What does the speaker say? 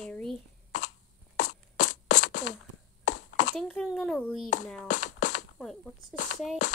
Scary. Oh, I think I'm gonna leave now. Wait, what's this say?